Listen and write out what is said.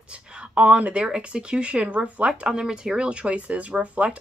On their execution, reflect on their material choices, reflect